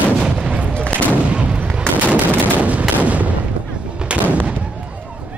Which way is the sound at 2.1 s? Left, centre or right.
Right.